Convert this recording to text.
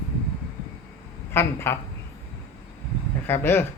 พันธุ์ผักนะครับเด้อ